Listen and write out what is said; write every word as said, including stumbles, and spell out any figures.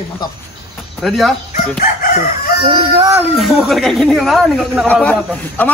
Mantap. Ready ya? Ngeri kali. Pukul kayak gini gimana kalau kena kepala belakang? Aman.